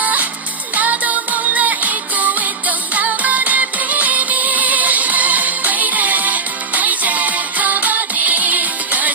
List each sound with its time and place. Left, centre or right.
0.0 s music: right